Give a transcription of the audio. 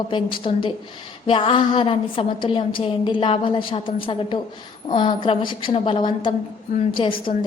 పెంచుతుంది. ఆహారాన్ని సమతుల్యం చేయండి. లాభాల శాతం సగటు క్రమశిక్షణ బలవంతం చేస్తుంది.